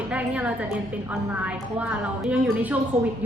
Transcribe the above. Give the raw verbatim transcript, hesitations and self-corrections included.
แรกเนี่ยเราจะเรียนเป็นออนไลน์ เพราะว่าเรายังอยู่ในช่วงโควิด